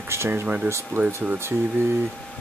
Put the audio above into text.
Exchange my display to the TV.